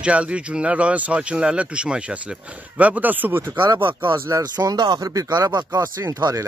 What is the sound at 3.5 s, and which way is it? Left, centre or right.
Speech, right.